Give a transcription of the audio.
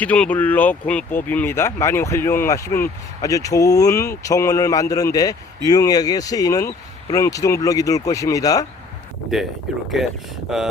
기둥블록 공법입니다. 많이 활용하시면 아주 좋은 정원을 만드는데 유용하게 쓰이는 그런 기둥블록이 될 것입니다. 네, 이렇게.